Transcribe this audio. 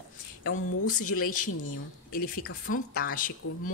É um mousse de leite ninho. Ele fica fantástico.